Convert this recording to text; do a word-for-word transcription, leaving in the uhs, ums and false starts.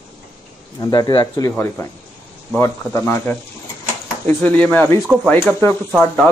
And that is actually horrifying, बहुत ख़तरनाक है। इसलिए मैं अभी इसको फ्राई करते वक्त साथ डाल।